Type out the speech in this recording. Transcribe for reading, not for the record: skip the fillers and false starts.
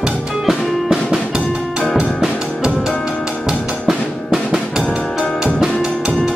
(no speech)